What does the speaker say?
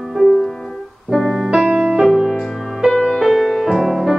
(no speech)